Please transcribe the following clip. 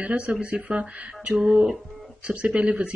सा वजीफ़ा जो सबसे पहले।